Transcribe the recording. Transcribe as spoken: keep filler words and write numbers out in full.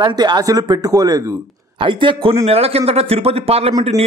ఎలాంటి ఆశలు పెట్టుకోలేదు. అయితే కొన్ని నెలల కిందట తిరుపతి పార్లమెంటు.